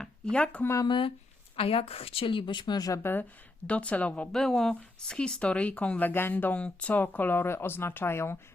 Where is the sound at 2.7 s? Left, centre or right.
Left.